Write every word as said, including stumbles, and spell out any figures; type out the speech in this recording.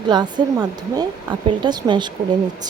গ্লাসের মাধ্যমে আপেলটা স্ম্যাশ করে নিচ্ছি।